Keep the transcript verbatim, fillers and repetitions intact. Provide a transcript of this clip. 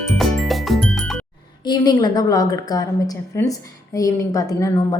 ஈவினிங்கில் தான் vlog எடுக்க ஆரம்பித்தேன் ஃப்ரெண்ட்ஸ். ஈவினிங் பார்த்தீங்கன்னா நோம்பு.